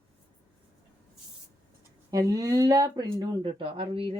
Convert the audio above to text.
എല്ലാ പ്രിന്റും ഉണ്ട് കേട്ടോ. അറുവിയിൽ.